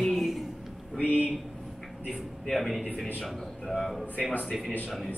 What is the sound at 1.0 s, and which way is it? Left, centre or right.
Speech, left.